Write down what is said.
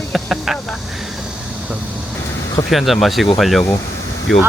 커피 한 잔 마시고 가려고 요.